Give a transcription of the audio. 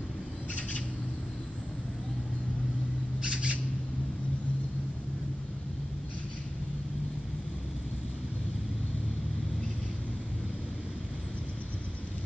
(no speech)